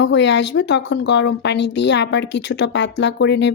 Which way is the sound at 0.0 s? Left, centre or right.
Left.